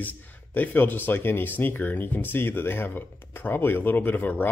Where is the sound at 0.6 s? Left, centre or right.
Left.